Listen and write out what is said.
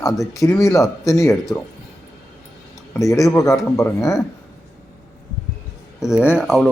அந்த கிருமியில் அத்தனையும் எடுத்துரும். அந்த எடுக்கிறப்ப காட்டுறேன் பாருங்கள். இது அவ்வளோ.